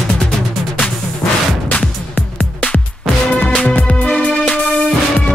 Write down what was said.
(no speech)